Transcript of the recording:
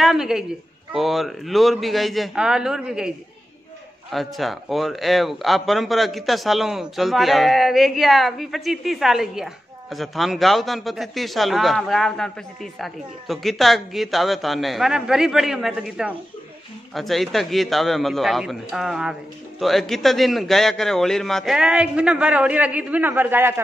में गाईजे। और लूर भी गाईजे? हाँ, लूर भी गाईजे। अच्छा, और ए आ परंपरा कितना सालों चलती आवे? वे गया अभी 25-30 साल हो गया। अच्छा, थान गावता 25-30 साल होगा? हाँ, गावता 25-30 साल हो गया। तो कितना गीत आवे थाने? मने भरी पड़ी हूँ मैं तो गीतों। अच्छा, इतना गीत आवे मतलब आपने? हाँ, आवे। तो ए कितना दिन गाया करे होली रे माथे? ए, एक महीना भर होली रा गीत महीना भर गाया करे।